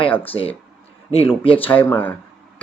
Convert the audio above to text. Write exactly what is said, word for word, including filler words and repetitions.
อักเสบ นี่ลุงเปียกใช้มา